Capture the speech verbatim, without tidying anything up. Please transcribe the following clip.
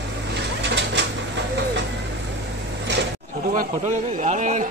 छोटू भाई फोटो ले यार।